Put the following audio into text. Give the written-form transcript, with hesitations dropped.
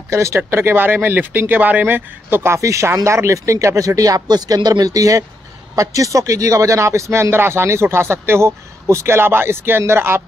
करें इस ट्रैक्टर के बारे में, लिफ्टिंग के बारे में, तो काफ़ी शानदार लिफ्टिंग कैपेसिटी आपको इसके अंदर मिलती है। 2500 kg का वजन आप इसमें अंदर आसानी से उठा सकते हो। उसके अलावा इसके अंदर आप।